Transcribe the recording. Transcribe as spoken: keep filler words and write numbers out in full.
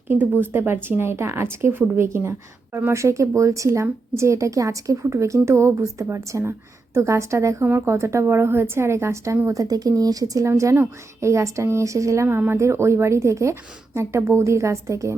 কিন্তু বুঝতে পারছি না এটা আজকে ফুটবে কি না। বরমশাইকে বলছিলাম যে এটা কি আজকে ফুটবে, কিন্তু ও বুঝতে পারছে না। তো গাছটা দেখো আমার কতটা বড় হয়েছে। আর এই গাছটা আমি কোথা থেকে নিয়ে এসেছিলাম জানো? এই গাছটা নিয়ে এসেছিলাম আমাদের ওই বাড়ি থেকে, একটা বৌদির কাছ থেকে।